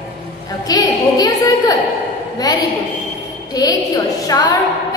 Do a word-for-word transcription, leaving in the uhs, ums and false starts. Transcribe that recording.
Okay, हो गया circle. Very good. Take your sharp.